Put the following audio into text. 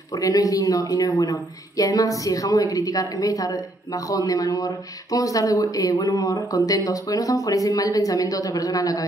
Porque no es lindo y no es bueno. Y además, si dejamos de criticar, en vez de estar bajón de mal humor, podemos estar de buen humor, contentos, porque no estamos con ese mal pensamiento de otra persona en la cabeza.